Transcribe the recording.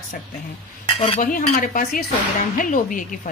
सकते हैं। और वही हमारे पास ये 100 ग्राम है लोबिये की।